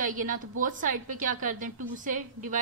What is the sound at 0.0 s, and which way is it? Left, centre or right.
Speech, right.